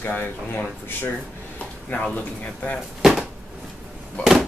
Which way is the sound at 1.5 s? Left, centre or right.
Left.